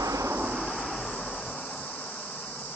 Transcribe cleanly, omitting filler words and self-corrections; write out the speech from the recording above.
(no speech)